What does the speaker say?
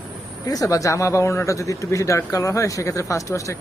ঠিক আছে? বা জামা বা ওড়নাটা যদি একটু বেশি ডার্ক কালার হয়, সেক্ষেত্রে ফার্স্ট ওয়াশটা।